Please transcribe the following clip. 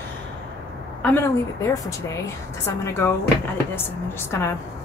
I'm gonna leave it there for today because I'm gonna go and edit this, and I'm just gonna